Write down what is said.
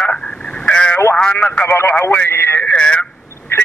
Waxaana qabaa waxa weeye. Si.